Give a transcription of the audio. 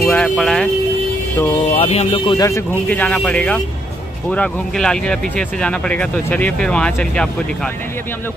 हुआ है पड़ा है। तो अभी हम लोग को उधर से घूम के जाना पड़ेगा, पूरा घूम के लाल किला पीछे से जाना पड़ेगा। तो चलिए फिर वहाँ चल के आपको दिखाते हैं। अभी हम लोग।